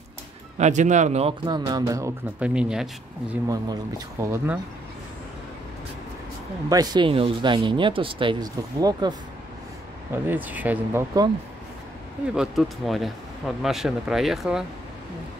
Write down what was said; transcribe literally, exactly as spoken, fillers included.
Одинарные окна, надо окна поменять, зимой может быть холодно. Бассейна у здания нету, стоит из двух блоков. Вот видите, еще один балкон. И вот тут море. Вот машина проехала.